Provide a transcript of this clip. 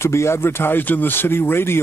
To be advertised in the city radio.